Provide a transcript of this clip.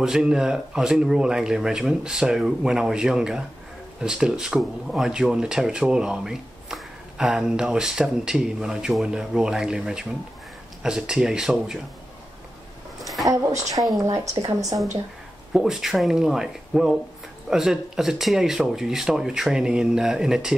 I was in the Royal Anglian Regiment, so when I was younger and still at school, I joined the Territorial Army, and I was 17 when I joined the Royal Anglian Regiment as a TA soldier. What was training like to become a soldier? What was training like? Well, as a TA soldier, you start your training in a TA.